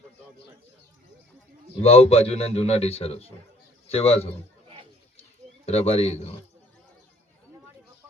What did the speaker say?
વાવ બાજુના જૂના ડીસરો છો. સેવા છો? રબારી છો.